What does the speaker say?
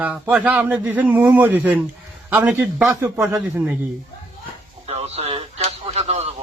পয়সা আপনি দিছেন, মুহমো দিছেন, আপনি কি বাস্তব পয়সা দিছেন নাকি? ক্যাশ পয়সা দেওয়া যাবো।